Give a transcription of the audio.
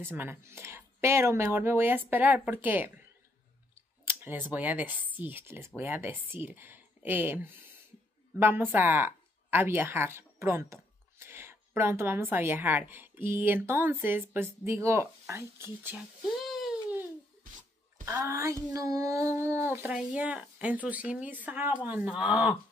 De semana. Pero mejor me voy a esperar porque les voy a decir, vamos a viajar pronto. Pronto vamos a viajar. Y entonces, pues digo, ay, qué aquí. Ay, no, traía, ensucié mi sábana.